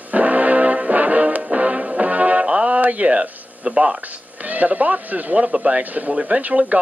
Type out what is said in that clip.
Ah, yes, the box. Now, the box is one of the banks that will eventually